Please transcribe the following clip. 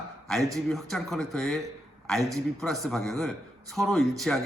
RGB 확장 커넥터의 RGB 플러스 방향을 서로 일치하게.